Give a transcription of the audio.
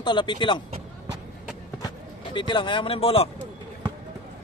Lapiti lang. Lapiti lang, hayaan mo na yung bola.